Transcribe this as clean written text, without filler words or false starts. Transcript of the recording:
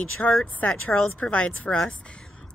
Charts that Charles provides for us.